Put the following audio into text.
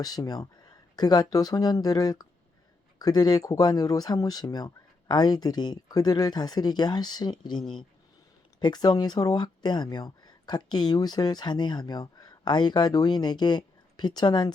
것이며 그가 또 소년들을 그들의 고관으로 삼으시며 아이들이 그들을 다스리게 하시리니 백성이 서로 학대하며 각기 이웃을 잔해하며 아이가 노인에게 비천한.